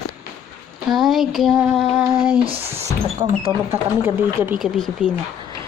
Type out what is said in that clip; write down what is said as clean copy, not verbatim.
Hi guys! Ako, matulog na kami gabi, gabi, gabi, gabi na.